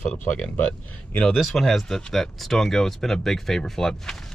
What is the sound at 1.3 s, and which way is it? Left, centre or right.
Speech, centre.